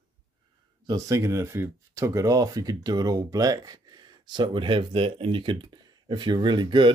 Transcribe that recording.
So I was thinking if you took it off, you could do it all black, so it would have that, and you could, if you're really good,